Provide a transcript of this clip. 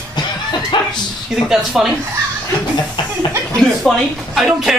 You think that's funny? You think it's funny? I don't care.